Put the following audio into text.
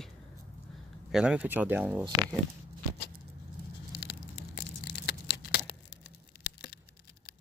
Here, let me put y'all down a little second.